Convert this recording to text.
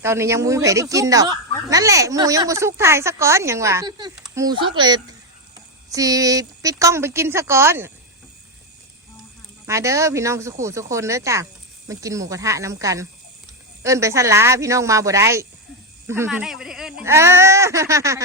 ตอนนี้ยังบ่มีไผได้กินดอก นั่นแหละ หมูยังบ่สุก ถ่ายซะก่อน ยังว่า หมูสุกเลย สิปิดกล้องไปกินซะก่อน มาเด้อพี่น้องสุผู้สุคนเด้อจ้ะ มากินหมูกระทะนำกัน เอิ้นไปซั่นละ พี่น้องมาบ่ได้ ถ้ามาได้บ่ได้เอิ้น เออ